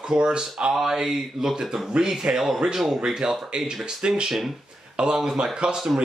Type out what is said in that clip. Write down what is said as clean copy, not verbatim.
Of course, I looked at the retail, original retail for Age of Extinction, along with my custom